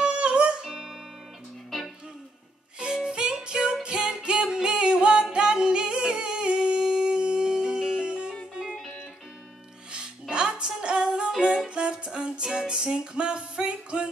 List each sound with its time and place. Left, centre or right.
0.0 s music: right
0.7 s music: centre
2.8 s music: right
10.3 s music: right